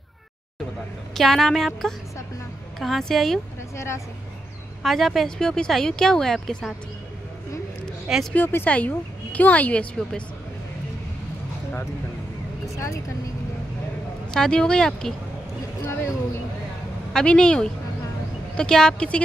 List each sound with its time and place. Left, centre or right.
1.1 s speech: centre
3.7 s speech: left
4.8 s speech: centre
8.3 s a woman's voice: left
14.3 s speech: centre
15.9 s speech: left
17.1 s speech: centre